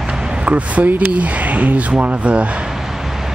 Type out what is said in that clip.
Graffiti is one of the